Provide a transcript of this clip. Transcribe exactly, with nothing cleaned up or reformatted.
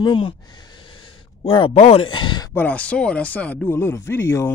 Remember where I bought it, but I saw it. I said I'd do a little video.